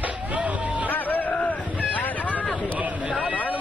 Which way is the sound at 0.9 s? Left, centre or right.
Left.